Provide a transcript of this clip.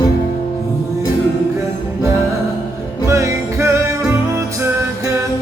อยู่กันมา ไม่เคยรู้เธอกัน